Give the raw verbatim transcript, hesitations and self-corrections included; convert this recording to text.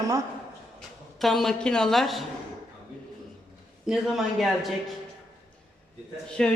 Ama tam makinalar ne zaman gelecek? Şöyle.